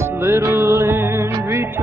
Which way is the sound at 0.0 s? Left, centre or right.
Right.